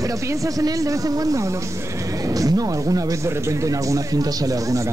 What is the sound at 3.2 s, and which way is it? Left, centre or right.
Speech, right.